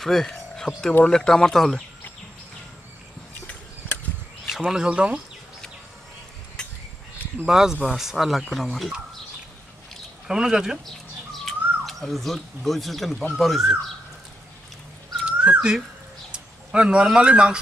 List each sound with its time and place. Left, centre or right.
0.0 s a sound: centre
1.0 s speech: centre
3.3 s a sound: left
4.5 s a sound: centre
4.7 s speech: centre
7.4 s speech: centre
10.2 s speech: centre
11.3 s speech: centre
15.2 s dog: right
16.3 s speech: centre